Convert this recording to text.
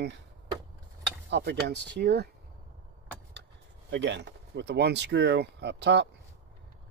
Up against here, again, with the one screw up top.